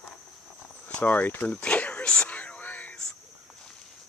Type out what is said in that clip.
Sorry, I turned the camera sideways.